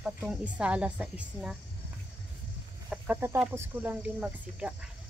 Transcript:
Patong isa, alas 6 na. At katatapos ko lang din magsiga.